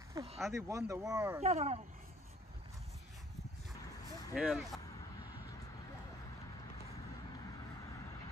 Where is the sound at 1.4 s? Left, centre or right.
Right.